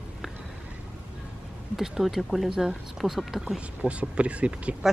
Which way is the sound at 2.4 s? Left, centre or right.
Centre.